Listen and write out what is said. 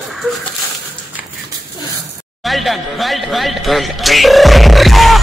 Well done, well, well, well.